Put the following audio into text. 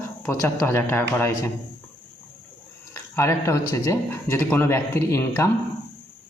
75,000 টাকা করা হয়েছে। আর একটা হচ্ছে যে যদি কোনো ব্যক্তির ইনকাম